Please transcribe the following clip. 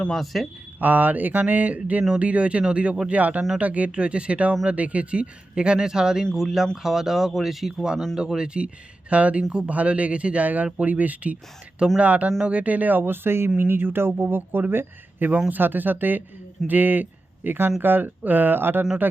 মাসে। আর এখানে যে নদী রয়েছে, নদীর ওপর যে 58টা গেট রয়েছে সেটাও আমরা দেখেছি। এখানে সারাদিন ঘুরলাম, খাওয়া দাওয়া করেছি, খুব আনন্দ করেছি, সারাদিন খুব ভালো লেগেছে জায়গার পরিবেশটি। তোমরা 58 গেটে এলে অবশ্যই মিনি জুটা উপভোগ করবে এবং সাথে সাথে যে এখানকার 58টা।